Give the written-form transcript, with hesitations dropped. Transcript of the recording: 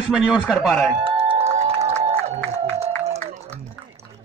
Manoeuvres कर पा रहा है।